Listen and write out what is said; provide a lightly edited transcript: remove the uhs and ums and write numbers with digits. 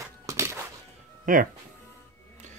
There.